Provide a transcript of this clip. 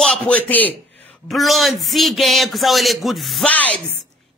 Pwoprete. Blondie genyen sa yo rele good vibes.